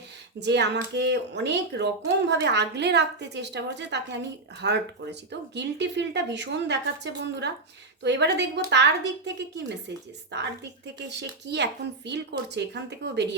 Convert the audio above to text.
যে আমাকে অনেক রকমভাবে আগলে রাখতে চেষ্টা করেছে, তাকে আমি হার্ট করেছি। তো গিলটি ফিলটা ভীষণ দেখাচ্ছে বন্ধুরা। তো এবারে দেখব তার দিক থেকে কি মেসেজেস, তার দিক থেকে সে কি এখন ফিল করছে, এখান থেকেও বেরিয়ে।